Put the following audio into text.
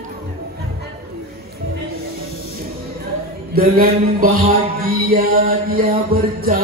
Dengan bahagia dia berjalan.